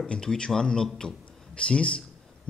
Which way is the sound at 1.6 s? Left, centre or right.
Left.